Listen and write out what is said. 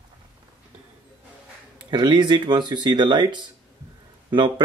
Release it once you see the lights. Now